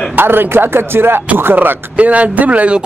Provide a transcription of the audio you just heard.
Arrinkaa ka jira Tukaraq inaan dib laydinku.